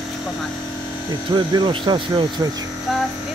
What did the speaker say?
Komada. I tu je bilo šta sve od cveća? Pa.